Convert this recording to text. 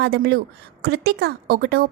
పాదములు, కృత్తిక 1వ.